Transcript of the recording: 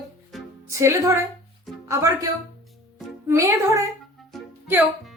ছেলে ধরে, আবার কেউ মেয়ে ধরে, কেউ।